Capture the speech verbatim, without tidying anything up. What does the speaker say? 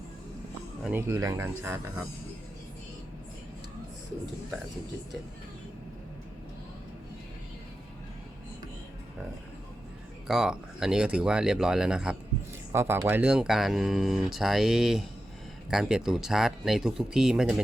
อันนี้คือแรงดันชาร์จนะครับ ศูนย์จุดแปด ศูนย์จุดเจ็ด ก็อันนี้ก็ถือว่าเรียบร้อยแล้วนะครับ ก็ฝากไว้เรื่องการใช้ การเปลี่ยนตูดชาร์จในทุกๆที่ไม่จำเป็น